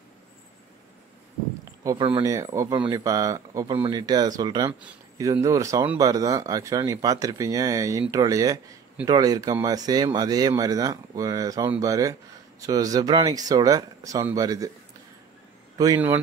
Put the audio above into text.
Open பண்ணிவிட்டு அதை சொல்கிறேன். இது வந்து ஒரு சவுண்ட் பார் தான். ஆக்சுவலாக நீங்கள் பார்த்துருப்பீங்க இன்ட்ரோவில் இருக்க மாதிரி சேம் அதே மாதிரி தான் ஒரு சவுண்ட் பாரு. ஸோ ஜெப்ரானிக்ஸோட சவுண்ட் பார் இது 2 in 1.